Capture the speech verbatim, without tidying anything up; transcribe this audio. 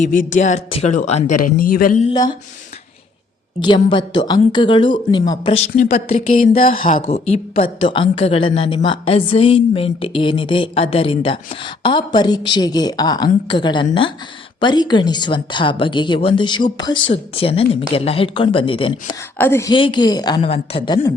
ವಿದ್ಯಾರ್ಥಿಗಳು ಅಂದರೆ ನೀವೆಲ್ಲ ಎಂಬತ್ತು ಅಂಕಗಳು ನಿಮ್ಮ ಪ್ರಶ್ನೆ ಪತ್ರಿಕೆಯಿಂದ ಹಾಗೂ ಇಪ್ಪತ್ತು ಅಂಕಗಳನ್ನು ನಿಮ್ಮ ಅಸೈನ್ಮೆಂಟ್ ಏನಿದೆ ಅದರಿಂದ ಆ ಪರೀಕ್ಷೆಗೆ ಆ ಅಂಕಗಳನ್ನು ಪರಿಗಣಿಸುವಂತಹ ಬಗೆಗೆ ಒಂದು ಶುಭ ಸುದ್ದಿಯನ್ನು ನಿಮಗೆಲ್ಲ ಹಿಡ್ಕೊಂಡು ಬಂದಿದ್ದೇನೆ. ಅದು ಹೇಗೆ ಅನ್ನುವಂಥದ್ದನ್ನು.